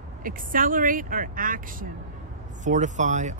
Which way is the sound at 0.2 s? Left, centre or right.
Right.